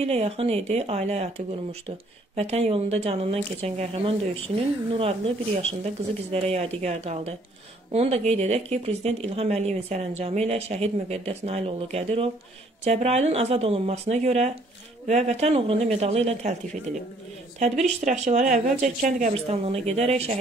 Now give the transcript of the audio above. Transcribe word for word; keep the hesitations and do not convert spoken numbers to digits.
İlə yaxın idi, ailə həyatı qurmuşdu. Vətən yolunda canından keçən qəhrəman döyüşçünün Nur adlı bir yaşında qızı bizlərə yadigar qaldı. Onu da qeyd edək ki, Prezident İlham Əliyevin sərəncamı ilə şəhid Müqəddəs Nailoğlu Qədirov Cəbrayılın azad olunmasına görə və Vətən uğrunda medalı ilə təltif edilib. Tədbir iştirakçıları əvvəlcə kənd qəbristanlığına gedərək şəhidin